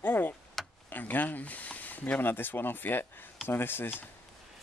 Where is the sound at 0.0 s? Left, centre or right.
Left.